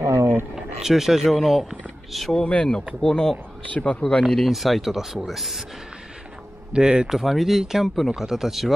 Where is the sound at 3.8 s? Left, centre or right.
Left.